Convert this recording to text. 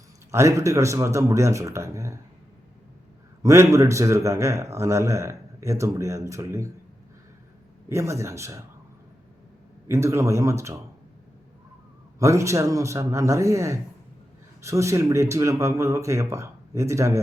அனுப்பிட்டு கடைசி பார்த்தா முடியாதுன்னு சொல்லிட்டாங்க. மேல்முறையீடு செய்திருக்காங்க, அதனால் ஏற்ற முடியாதுன்னு சொல்லி ஏமாத்தினாங்க சார். இந்துக்களை நம்ம ஏமாற்றிட்டோம். மகிழ்ச்சியாக இருந்தோம் சார். நான் நிறைய சோசியல் மீடியா டிவியில் பார்க்கும்போது ஓகே எப்பா ஏற்றிட்டாங்க.